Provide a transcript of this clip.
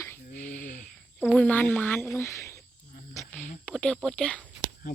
เออ อุ้ยมานมานลุง ปลดเด้อปลดเด้อ